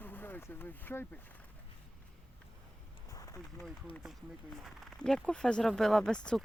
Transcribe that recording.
Прогуляюся, ви чай пить? Хоч знаю, що ви там смикаєте. Я кофе зробила без цукру.